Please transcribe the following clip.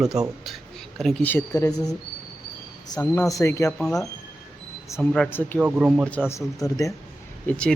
बोलत आहोत, कारण की शेतकऱ्याचं सांगणं असं आहे की आम्हाला सम्राटचं किंवा ग्रोमरचं असेल तर द्या. याचे.